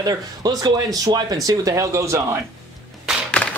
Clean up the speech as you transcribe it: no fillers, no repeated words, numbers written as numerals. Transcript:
Let's go ahead and swipe and see what the hell goes on.